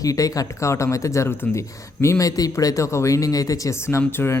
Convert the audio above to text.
Heat అయి cut కావటం అయితే జరుగుతుంది. మేమైతే ఇప్పుడైతే ఒక వైండింగ్ అయితే చేస్తున్నాం చూడండి.